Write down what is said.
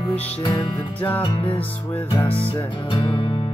We shared the darkness with ourselves.